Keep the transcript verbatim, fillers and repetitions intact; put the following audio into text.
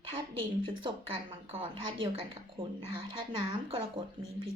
ธาตุดินพฤษภกันย์มังกรธาตุเดียวกันกับคุณนะคะธาตุน้ำกรกฎมีนพิ